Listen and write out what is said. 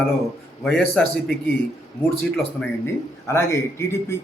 వైఎస్ఆర్సీపీకి 3 సీట్లు వస్తున్నాయండి. అలాగే టీడీపీ.